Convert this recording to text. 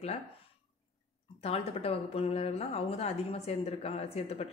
தாழ்த்தப்பட்ட வகுப்பினர்கள் தான் அவங்க தான் அதிகமாக சேர்ந்துருக்காங்க, சேர்த்தப்பட்டு.